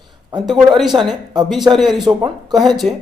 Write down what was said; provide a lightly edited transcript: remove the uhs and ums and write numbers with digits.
અંતગોળ અરીસાને અભિસારી અરીસો પણ કહે છે.